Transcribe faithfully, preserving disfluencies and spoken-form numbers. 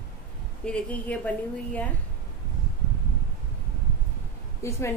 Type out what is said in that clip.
ये देखिए ये बनी हुई है। इसमें।